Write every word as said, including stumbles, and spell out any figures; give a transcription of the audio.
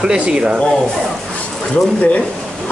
클래식이라. 어. 그런데.